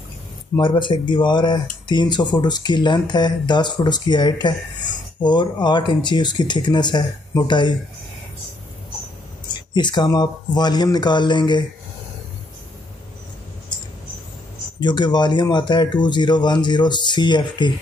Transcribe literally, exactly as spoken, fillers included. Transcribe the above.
हमारे पास एक दीवार है, तीन सौ फुट उसकी लेंथ है, दस फुट उसकी हाइट है और आठ इंची उसकी थिकनेस है, मोटाई। इसका हम आप वॉल्यूम निकाल लेंगे, जो कि वॉल्यूम आता है two zero one zero C F T।